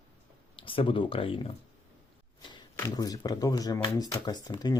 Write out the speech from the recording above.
Все буде Україна. Друзі, продовжуємо місто Костянтинів.